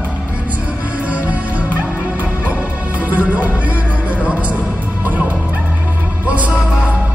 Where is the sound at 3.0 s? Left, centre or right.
Right.